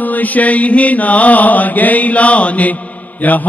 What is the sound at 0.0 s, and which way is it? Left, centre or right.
Mantra, left.